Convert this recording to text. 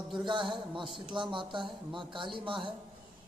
दुर्गा है, माँ शीतला माता है, माँ काली माँ है।